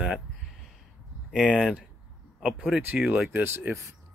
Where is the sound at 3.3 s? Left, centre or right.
Right.